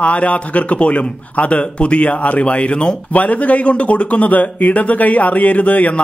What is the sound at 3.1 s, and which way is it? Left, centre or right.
A man's voice, left.